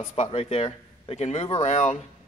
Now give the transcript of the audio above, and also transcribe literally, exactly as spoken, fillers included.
Spot right there. They can move around.